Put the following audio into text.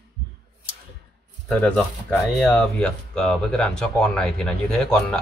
Thôi được rồi, cái việc với cái đàn chó con này thì là như thế. Còn.